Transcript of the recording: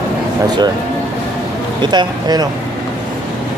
Hi, sir. Ito, ayun o.